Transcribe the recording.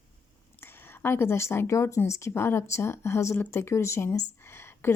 Arkadaşlar, gördüğünüz gibi Arapça hazırlıkta göreceğiniz.